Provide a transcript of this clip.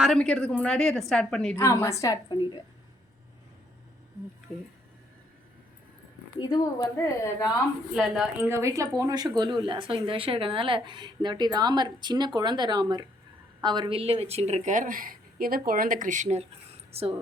ஆரம்பிக்கிறதுக்கு முன்னாடி அதை ஸ்டார்ட் பண்ணிடுவீங்க? ஆமாம், ஸ்டார்ட் பண்ணிடுவேன். ஓகே. இதுவும் வந்து ராம் லலா. எங்கள் வீட்டில் போன வருஷம் கொலு இல்லை. ஸோ இந்த வருஷம் இருக்கிறதுனால இந்த வாட்டி ராமர், சின்ன குழந்தை ராமர், அவர் வில்லு வச்சுட்டு இருக்கார். இவர் குழந்தை கிருஷ்ணர். ஸோ.